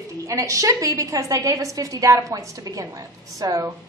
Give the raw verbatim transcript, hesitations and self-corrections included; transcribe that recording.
And it should be because they gave us fifty data points to begin with. So.